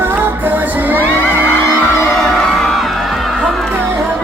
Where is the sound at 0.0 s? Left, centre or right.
Right.